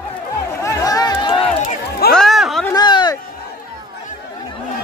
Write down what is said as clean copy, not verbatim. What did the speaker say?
হবে না।